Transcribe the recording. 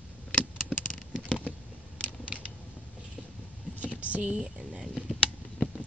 As you can see, and then.